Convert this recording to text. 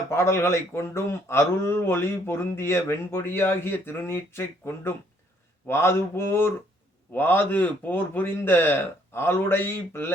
பாடல்களை கொண்டும் அருள் ஒளி பொருந்திய வெண்பொடியாகிய திருநீற்றைக் கொண்டும் வாது போர் புரிந்த ஆளுடை.